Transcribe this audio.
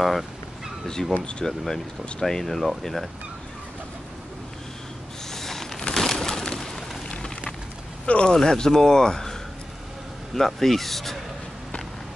As he wants to at the moment. He's got to stay in a lot, you know. Oh, and have some more nut feast.